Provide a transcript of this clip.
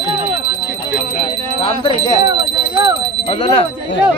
ರಾಮದ್ರಿ ಇಲ್ಲೇ ಹೌದಲ್ಲ?